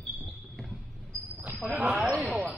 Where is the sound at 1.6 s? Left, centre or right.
Right.